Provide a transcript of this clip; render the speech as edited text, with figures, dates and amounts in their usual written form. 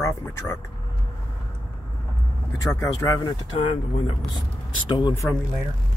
Off my truck. The truck I was driving at the time, the one that was stolen from me later.